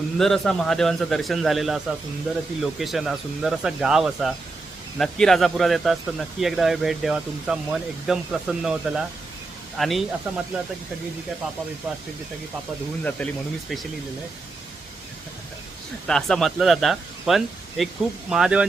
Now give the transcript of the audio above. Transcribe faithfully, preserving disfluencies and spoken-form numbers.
सुंदर असा महादेवांचं दर्शन झालेला असा, सुंदर अशी लोकेशन हा, सुंदर असा गाव असा. नक्की राजापुरात येतास तर नक्की एकदा भेट द्यावा, तुमचा मन एकदम प्रसन्न होतला. आणि असं म्हटलं जातं की सगळी जी काय पापा बिपा असतील ती सगळी पापा धुवून जातली, म्हणून मी स्पेशली लिहिलेलं आहे. तर असं म्हटलं जातं, पण एक खूप महादेवांची.